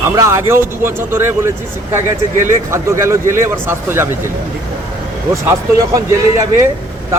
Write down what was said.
আমরা আগেও 2 বছর ধরে বলেছি শিক্ষা গেছে জেলে, খাদ্য গেল জেলে, এবার স্বাস্থ্য যাবে জেলে। তো স্বাস্থ্য যখন জেলে যাবে,